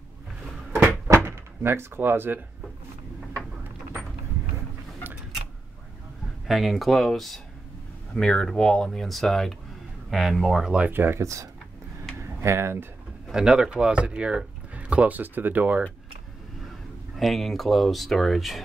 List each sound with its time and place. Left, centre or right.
1.0 s door: right
6.4 s speech: centre
10.9 s speech: right
12.2 s typing: right
13.3 s speech: centre; by 15.8 s right
17.2 s speech: centre